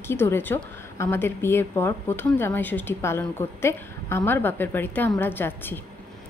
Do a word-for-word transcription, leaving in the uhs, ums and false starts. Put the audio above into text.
কি ধরেছ, আমাদের বিয়ের পর প্রথম জামাই ষষ্ঠী পালন করতে আমার বাপের বাড়িতে আমরা যাচ্ছি।